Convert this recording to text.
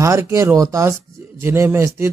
बिहार के रोहतास जिले में स्थित।